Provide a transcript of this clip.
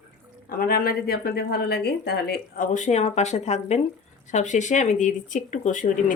আমার রান্না যদি আপনাদের ভালো লাগে তাহলে অবশ্যই আমার পাশে থাকবেন। সব শেষে আমি দিয়ে দিচ্ছি একটু কসুরি।